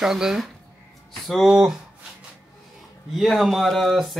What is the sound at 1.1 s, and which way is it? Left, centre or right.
Speech, centre.